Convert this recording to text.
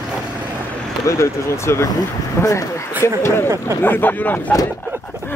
Ça va, il a été gentil avec vous? Ouais, aucun problème. Nous on n'est pas violents, vous savez.